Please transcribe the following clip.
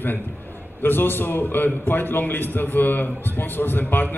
Event. There's also a quite long list of sponsors and partners.